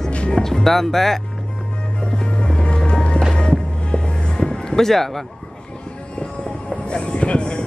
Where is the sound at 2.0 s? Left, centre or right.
Left.